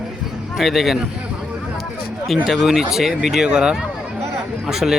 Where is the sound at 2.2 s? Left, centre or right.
Centre.